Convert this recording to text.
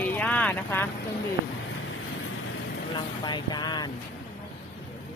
ย่านะคะเครื่องดื่ม กำลังไปกัน